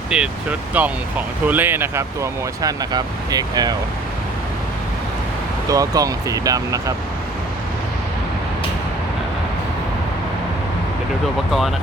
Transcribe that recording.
ติดชุดกล่องของ Thule นะครับ ตัว Motion นะครับ XL ตัวกล่องสีดำนะครับ เดี๋ยวดูตัวอุปกรณ์นะ